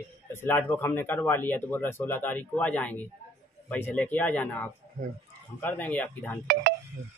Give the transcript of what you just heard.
तो slot book हमने करवा लिया, तो बोल रहे 16 तारीख को आ जाएंगे, पैसे लेके आ जाना आप, हम कर देंगे आपकी धान।